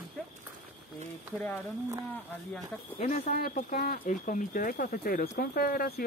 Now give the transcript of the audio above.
Crearon una alianza. En esa época, el Comité de Cafeteros Confederación.